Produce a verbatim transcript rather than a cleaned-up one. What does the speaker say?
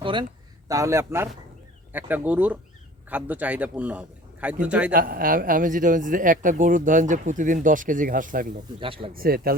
করেন তাহলে আপনার একটা গরুর খাদ্য চাহিদা পূর্ণ হবে। খাদ্য চাহিদা কিন্তু আ- আ- আমি যেটা বলছি যে একটা গরুর ধরেন যে প্রতিদিন দশ কেজি ঘাস লাগলো, ঘাস লাগবে। সে তাহলে।